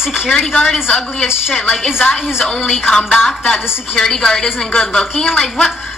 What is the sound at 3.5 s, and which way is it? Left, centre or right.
A woman's voice, centre.